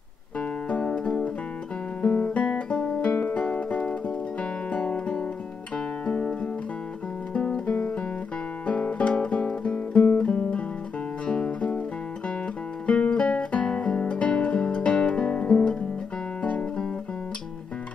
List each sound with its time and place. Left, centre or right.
0.4 s music: left
2.0 s guitar: left
3.3 s music: left
4.4 s guitar: left
6.0 s music: centre
8.6 s guitar: left
11.2 s music: left
12.8 s music: left
16.4 s guitar: left